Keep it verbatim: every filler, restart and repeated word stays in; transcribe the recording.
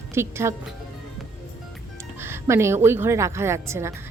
ঠিকঠাক মানে ওই ঘরে রাখা যাচ্ছে না।